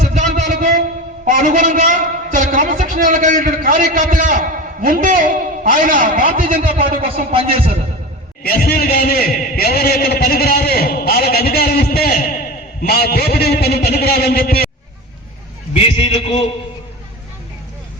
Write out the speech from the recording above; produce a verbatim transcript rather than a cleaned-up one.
సిద్ధాంతాలకు అనుగుణంగా చాలా క్రమశిక్షణ కలిగినటువంటి కార్యకర్తగా ఉంటూ ఆయన భారతీయ జనతా పార్టీ కోసం పనిచేశారు. ఎస్సీలు కానీ ఎవరు ఇక్కడ పనికిరారు, వాళ్ళకి అధికారం ఇస్తే మా దోపిడీ పని పనికిరాదని చెప్పి. బీసీలకు.